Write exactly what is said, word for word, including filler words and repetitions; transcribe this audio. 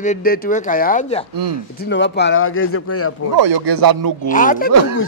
Date we Kayanja tino bapaala bagenze ku airport. Ng'oyogeza nnugu. Ate nnugu.